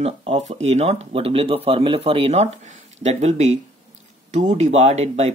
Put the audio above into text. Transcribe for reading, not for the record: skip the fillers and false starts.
Of A naught, what will be the formula for A naught? That will be 2 divided by